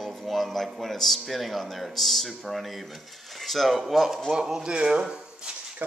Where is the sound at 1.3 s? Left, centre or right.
Centre.